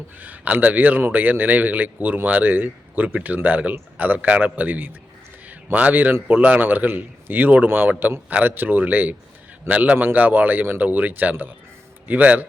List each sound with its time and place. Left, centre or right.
0.2 s a man's voice: right